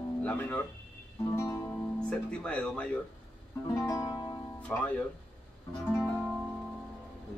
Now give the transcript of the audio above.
La menor, séptima de Do mayor, Fa mayor,